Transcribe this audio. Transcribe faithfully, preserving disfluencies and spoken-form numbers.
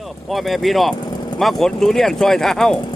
พ่อแม่พี่น้องมาขนทุเรียนซอยเท้า